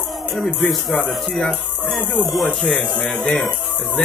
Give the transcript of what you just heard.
Every big star to T.I., man, give a boy a chance, man. Damn.